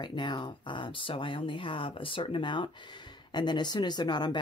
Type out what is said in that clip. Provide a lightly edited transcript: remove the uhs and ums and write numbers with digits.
Right now, so I only have a certain amount, and then as soon as they're not on